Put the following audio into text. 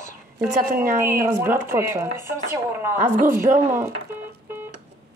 Децата не разбират какво е това. Не съм сигурна. Аз го разбирам, но.